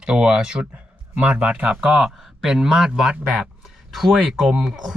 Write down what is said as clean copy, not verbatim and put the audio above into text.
ตัวชุดมาตรวัดครับก็เป็นมาตรวัดแบบถ้วยกลม